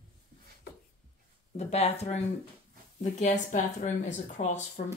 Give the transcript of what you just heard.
The bathroom, the guest bathroom is across from